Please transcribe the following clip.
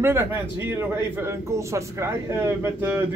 Goedemiddag mensen, hier nog even een cold start vrij met de